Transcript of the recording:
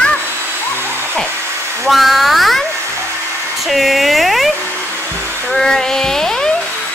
Okay, 1, 2, 3.